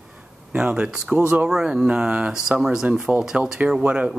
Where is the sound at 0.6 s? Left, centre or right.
Right.